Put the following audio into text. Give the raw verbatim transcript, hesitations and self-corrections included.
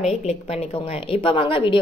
Click பண்ணிக்கோங்க. இப்போ வாங்க வீடியோ.